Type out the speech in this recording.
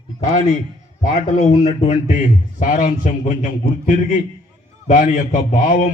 కానీ పాటలో ఉన్నటువంటి సారాంశం కొంచెం గుర్తిరిగి దాని యొక్క భావం.